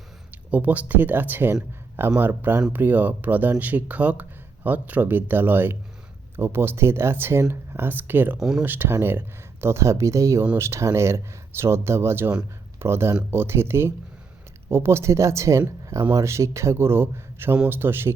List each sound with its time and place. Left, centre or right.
0.5 s speech: right
8.4 s speech: centre
8.6 s speech: right